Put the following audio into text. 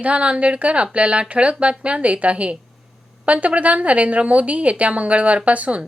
मेधा नांदेडकर आपल्याला ठळक बातम्या देत आहे. पंतप्रधान नरेंद्र मोदी येत्या मंगळवारपासून.